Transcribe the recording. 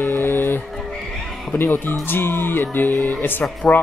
Apa ni, OTG, ada extra.